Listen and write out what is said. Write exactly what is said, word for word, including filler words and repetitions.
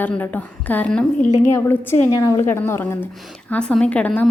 കേട്ടോ. കാരണം ഇല്ലെങ്കിൽ അവൾ ഉച്ച കഴിഞ്ഞാണ് അവൾ കിടന്നുറങ്ങുന്നത്. ആ സമയം കിടന്നാൽ.